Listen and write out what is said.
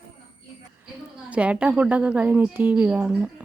ചേട്ടൻ ഫുഡൊക്കെ കഴിഞ്ഞ് TV കാണുന്നു.